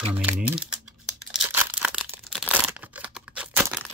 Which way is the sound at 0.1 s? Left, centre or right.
Centre.